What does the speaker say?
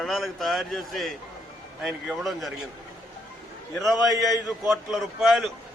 ప్రణాళిక తయారు చేసి ఆయనకి ఇవ్వడం జరిగింది. 25 కోట్ల రూపాయలు.